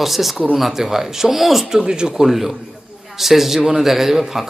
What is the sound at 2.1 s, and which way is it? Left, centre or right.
A man's voice, centre.